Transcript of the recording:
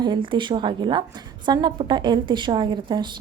Health issue ಆಗಿಲ್ಲ, ಸಣ್ಣ ಪುಟ್ಟ ಹೆಲ್ತ್ ಇಶ್ಯೂ ಆಗಿರುತ್ತೆ ಅಷ್ಟೇ.